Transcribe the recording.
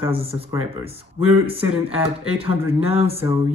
Subscribers. We're sitting at 800 now, so.